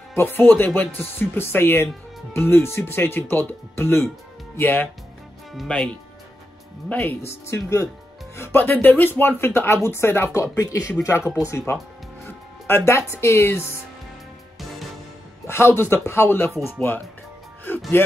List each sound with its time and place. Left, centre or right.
0.1 s speech: left
6.9 s speech: left
7.2 s speech: left
15.4 s speech: left
17.7 s music: left